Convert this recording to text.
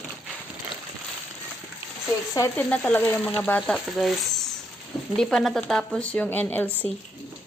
Kasi excited na talaga yung mga bata ko, guys. Hindi pa natatapos yung NLC.